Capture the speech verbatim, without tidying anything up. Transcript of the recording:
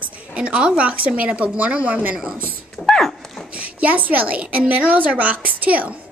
And all rocks are made up of one or more minerals. Wow. Yes, really. And minerals are rocks too.